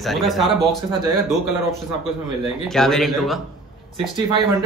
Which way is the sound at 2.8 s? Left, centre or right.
Centre.